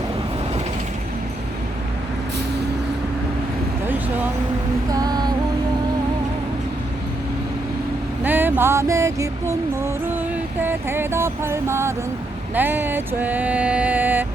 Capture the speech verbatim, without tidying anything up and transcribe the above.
결성가오여 내 맘의 기쁨 물을 때 대답할 말은 내 죄.